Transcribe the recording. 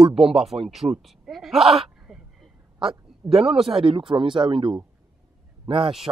Hold bomber for him throat. Ah, ah. Dem no know say I dey look from inside window. Na I shout.